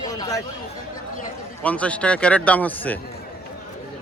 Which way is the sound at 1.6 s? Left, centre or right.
Centre.